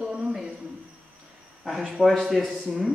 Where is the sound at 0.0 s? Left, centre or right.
Centre.